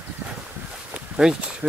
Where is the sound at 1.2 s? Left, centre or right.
Centre.